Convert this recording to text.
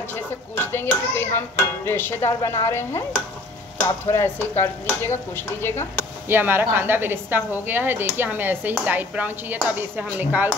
अच्छे से कूच देंगे क्योंकि हम रेशेदार बना रहे हैं, तो आप थोड़ा ऐसे ही कर लीजिएगा, कूच लीजिएगा। ये हमारा कांदा बिरिस्ता हो गया है। देखिए हमें ऐसे ही लाइट ब्राउन चाहिए, तो अब इसे हम निकाल।